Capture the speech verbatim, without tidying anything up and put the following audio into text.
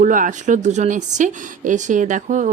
আসলো, দুজন এসছে, এসে দেখো।